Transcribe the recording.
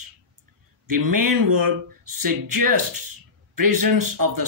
The main verb suggests presence of the